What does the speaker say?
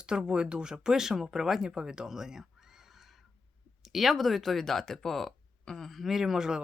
Турбує дуже, пишемо в приватні повідомлення. І я буду відповідати по мірі можливості.